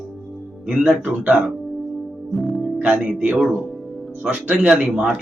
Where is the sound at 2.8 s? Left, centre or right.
Right.